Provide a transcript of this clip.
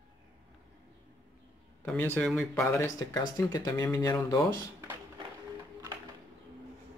También se ve muy padre este casting, que también vinieron dos.